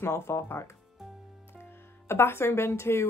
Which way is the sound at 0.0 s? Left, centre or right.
Left.